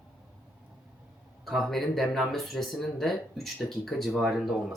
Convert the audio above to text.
Kahvenin demlenme süresinin de 3 dakika civarında olması.